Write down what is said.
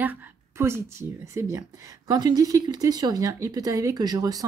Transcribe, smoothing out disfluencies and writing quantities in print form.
Positive, c'est bien. Quand une difficulté survient, il peut arriver que je ressens